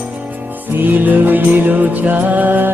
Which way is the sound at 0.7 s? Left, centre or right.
Right.